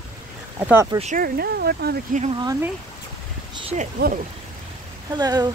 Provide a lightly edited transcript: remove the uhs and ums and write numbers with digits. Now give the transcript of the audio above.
I thought for sure, no, I don't have a camera on me. Shit, whoa. Hello.